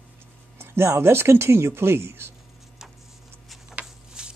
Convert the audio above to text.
Now, let's continue, please.